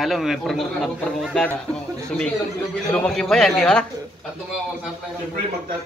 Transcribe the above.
Alam, may promote, mag-promote na. Lumaki pa yan, di ba? At tumawag sa hotline. Siyempre, magta.